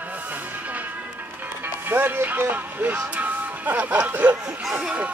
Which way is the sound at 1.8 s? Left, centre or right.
Right.